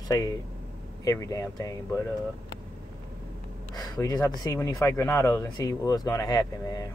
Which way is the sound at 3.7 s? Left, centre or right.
Centre.